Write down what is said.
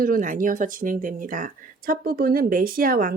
나뉘어서 진행됩니다. 첫 부분은 메시아 왕.